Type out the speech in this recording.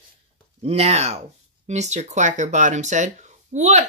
Now, Mr. Quackerbottom said, what